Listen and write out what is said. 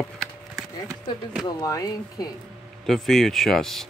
Next up is The Lion King. The VHS.